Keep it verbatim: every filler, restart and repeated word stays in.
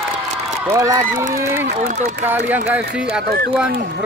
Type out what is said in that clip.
Gol lagi untuk Kaliangga F C atau tuan.